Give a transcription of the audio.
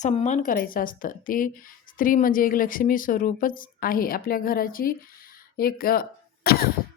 सन्मान करायचं असतं. ती स्त्री म्हणजे एक लक्ष्मी स्वरूपच आहे. आपल्या घराची एक.